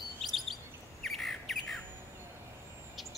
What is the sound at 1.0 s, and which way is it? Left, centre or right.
Squawk, centre.